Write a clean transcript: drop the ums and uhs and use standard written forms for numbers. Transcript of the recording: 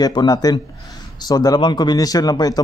Po natin. So dalawang combination lang po ito.